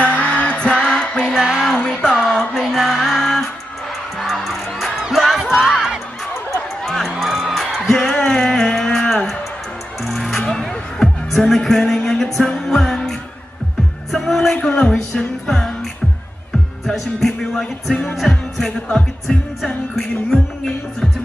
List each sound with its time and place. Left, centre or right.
0.0 s music: left
1.4 s music: centre
1.7 s a sound: centre
2.6 s music: centre
5.4 s music: centre
6.8 s music: centre
14.1 s music: centre
16.8 s music: centre
20.0 s music: centre